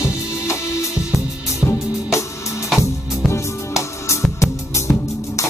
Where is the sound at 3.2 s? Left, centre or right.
Left.